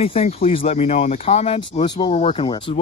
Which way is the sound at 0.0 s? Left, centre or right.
Centre.